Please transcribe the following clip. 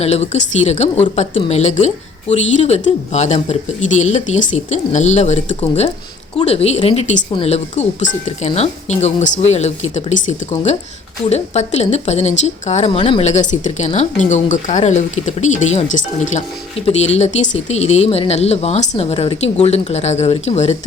அளவுக்கு சீரகம், ஒரு 10 மிளகு, ஒரு 20 பாதாம் பருப்பு, இது எல்லாத்தையும் சேர்த்து நல்லா வறுத்துக்கோங்க. கூடவே 2 டீஸ்பூன் அளவுக்கு உப்பு சேர்த்துருக்கேன்னா நீங்கள் உங்கள் சுவை அளவுக்கு ஏற்றபடி சேர்த்துக்கோங்க. கூட 10லேருந்து 15 காரமான மிளகாய் சேர்த்துருக்கேன்னா நீங்கள் உங்கள் கார அளவுக்கு ஏற்றபடி இதையும் அட்ஜஸ்ட் பண்ணிக்கலாம். இப்போ இது எல்லாத்தையும் சேர்த்து இதே மாதிரி நல்ல வாசனை வர வரைக்கும், கோல்டன் கலர் ஆகிற வரைக்கும் வறுத்து.